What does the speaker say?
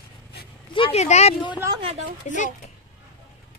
Is it your dad? You long ago. Is it?